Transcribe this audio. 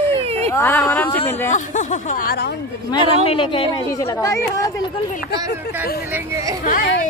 आराम आराम से मिल रहे हैं। आराम। मैं रंग नहीं लेके आई, मैं ऐसे से लगाऊंगी। हाँ बिल्कुल बिल्कुल, कल मिलेंगे।